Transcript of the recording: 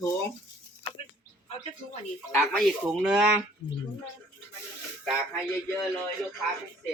ถุง เอาจะถุงอันนี้ ตักมาอีกถุงนึง ตักให้เยอะๆเลยลูกค้าพิเศษ